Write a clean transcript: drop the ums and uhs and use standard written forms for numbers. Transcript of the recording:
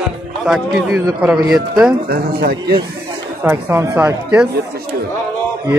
847 88 88 74.